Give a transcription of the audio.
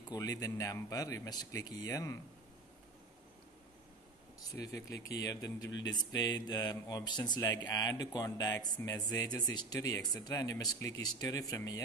Only the number, you must click here. So if you click here, then it will display the options like add contacts, messages, history, etc. And you must click history from here.